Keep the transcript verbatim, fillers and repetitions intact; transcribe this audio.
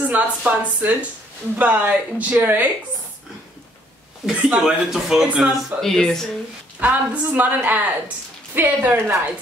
Is not sponsored by Durex. You wanted to focus. It's not focusing. Yes. Um, this is not an ad. Featherlight.